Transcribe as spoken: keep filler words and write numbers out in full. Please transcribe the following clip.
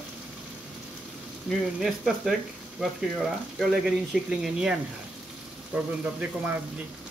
Nu nästa steg, vad ska jag göra? Jag lägger in kycklingen igen här. På grund av det kommer att bli.